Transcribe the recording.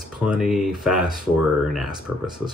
Plenty fast for NAS purposes.